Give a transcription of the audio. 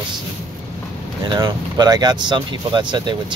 You know, but I got some people that said they would